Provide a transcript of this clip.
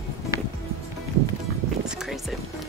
It's crazy.